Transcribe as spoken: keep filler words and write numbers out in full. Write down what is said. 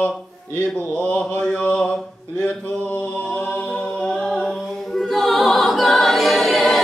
и благая лета. Многая.